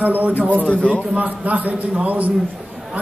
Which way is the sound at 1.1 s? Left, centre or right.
Right.